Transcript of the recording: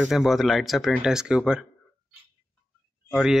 सकते हैं बहुत लाइट सा प्रिंट है इसके ऊपर। और ये।